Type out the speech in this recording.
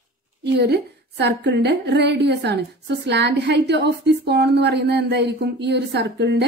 ഈ ഒരു സർക്കിളിന്റെ റേഡിയസ് ആണ്. So slant height of this cone എന്ന് പറയുന്നത് എന്തായിരിക്കും? ഈ ഒരു സർക്കിളിന്റെ